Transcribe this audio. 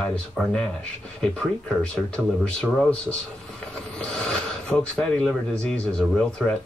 Or NASH, a precursor to liver cirrhosis. Folks, fatty liver disease is a real threat.